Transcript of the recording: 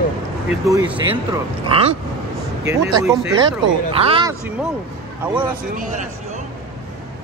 El Duicentro. ¿Ah? Puta, es completo. Ah, Simón. A huevo. Migración.